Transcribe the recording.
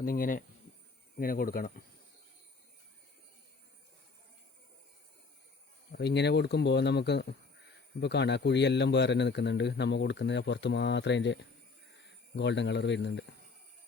ഒന്നിങ്ങനെ ഇങ്ങനെ കൊടുക്കണം. അപ്പോൾ ഇങ്ങനെ കൊടുക്കുമ്പോൾ നമുക്ക് ഇപ്പോൾ കാണാം കുഴിയെല്ലാം വേറെ തന്നെ നിൽക്കുന്നുണ്ട്. നമ്മൾ കൊടുക്കുന്നത് പുറത്ത് മാത്രം അതിന്റെ ഗോൾഡൻ കളർ വരുന്നുണ്ട്.